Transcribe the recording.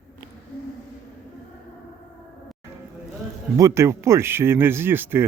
Бути в Польщі і не з'їсти.